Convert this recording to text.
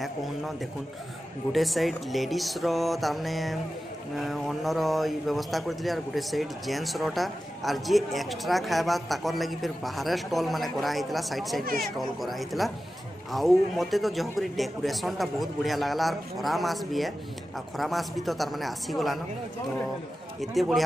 କହୁନ। ଦେଖୁନ୍, ଗୁଟେ ସାଇଡ୍ ଲେଡ଼ିସ୍ର ତାର୍ମାନେ ଅନ୍ନର ଇ ବ୍ୟବସ୍ଥା କରିଥିଲେ, ଆର୍ ଗୁଟେ ସାଇଡ୍ ଜେଣ୍ଟସରଟା। ଆର୍ ଯିଏ ଏକ୍ସଟ୍ରା ଖାଏବା ତାକର୍ ଲାଗି ଫେର୍ ବାହାରେ ଷ୍ଟଲ୍ ମାନେ କରାହେଇଥିଲା, ସାଇଡ୍ ସାଇଡ୍ରେ ଷ୍ଟଲ୍ କରାହେଇଥିଲା। ଆଉ ମତେ ତ ଜହ କରି ଡେକୋରେସନ୍ଟା ବହୁତ ବଢ଼ିଆ ଲାଗଲା। ଆର୍ ଖରା ମାସ୍ ବି ଏ, ଆଉ ଖରା ମାସ୍ ବି ତ ତାର୍ ମାନେ ଆସିଗଲାନ, ତ ଏତେ ବଢ଼ିଆ।